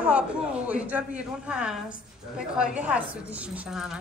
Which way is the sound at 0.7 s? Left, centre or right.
Centre.